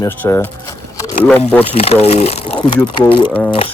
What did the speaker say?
Jeszcze lombo, czyli tą chudziutką.